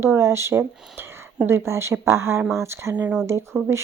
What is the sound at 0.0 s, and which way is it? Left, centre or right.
A woman's voice, right.